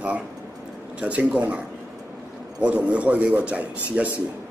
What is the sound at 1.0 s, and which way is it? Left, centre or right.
A man's voice, centre.